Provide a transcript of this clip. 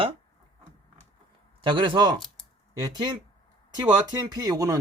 자, 그래서 예, TNT와 TNP 요거는.